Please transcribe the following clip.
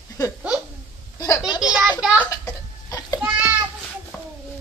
Baby ada.